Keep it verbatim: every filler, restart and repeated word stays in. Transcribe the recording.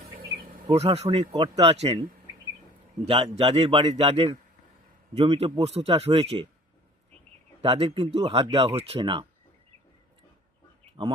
প্রশাসনিক কর্তা আছেন, যা- যাদের বাড়ি, যাদের জমিতে পোস্ত চাষ হয়েছে, তাদের কিন্তু হাত দেওয়া হচ্ছে না। আমার।